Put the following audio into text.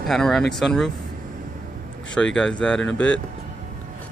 Panoramic sunroof. Show you guys that in a bit.